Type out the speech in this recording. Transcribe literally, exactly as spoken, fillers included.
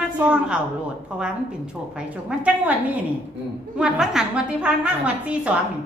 มาซองเอาโลดเพราะว่ามันเป็นโชคไฟโชคมันจังงวดนี้นี่ อืม งวดบางหันงวดที่ผ่านมางวดสี่สองนี่